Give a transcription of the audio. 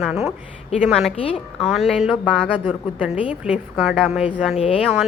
ఇది మనకి ఆన్లైన్లో బాగా దొరుకుతుందండి. ఫ్లిప్కార్ట్, అమెజాన్, ఏ.